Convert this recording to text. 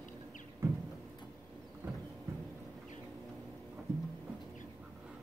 (no speech)